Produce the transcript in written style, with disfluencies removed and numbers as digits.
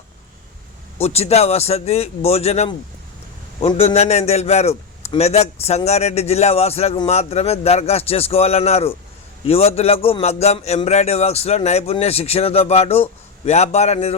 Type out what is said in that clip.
ఉచిత వసతి, భోజనం ఉంటుందని ఆయన తెలిపారు. మెదక్, సంగారెడ్డి జిల్లా వాసులకు మాత్రమే దరఖాస్తు చేసుకోవాలన్నారు. యువతులకు మగ్గం, ఎంబ్రాయిడరీ వర్క్స్లో నైపుణ్య శిక్షణతో పాటు వ్యాపార.